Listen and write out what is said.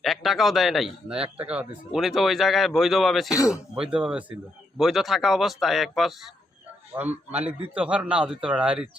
এক টাকাও দেয় নাই? না, এক টাকাও দিছে না। উনি তো ওই জায়গায় বৈধভাবে ছিল। বৈধভাবে ছিল। বৈধ থাকা অবস্থায় এক পাশ মালিক দিতে পারে, নাও দিতে পারে, আর ইচ্ছা।